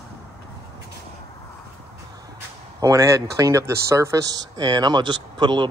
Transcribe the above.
I went ahead and cleaned up this surface, and I'm gonna just put a little